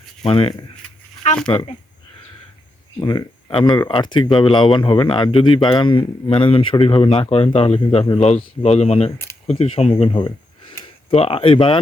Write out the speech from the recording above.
মানে আপনার আর্থিকভাবে লাভবান হবেন। আর যদি বাগান ম্যানেজমেন্ট সঠিকভাবে না করেন তাহলে কিন্তু আপনি লজে মানে ক্ষতির সম্মুখীন হবেন। তো এই বাগান।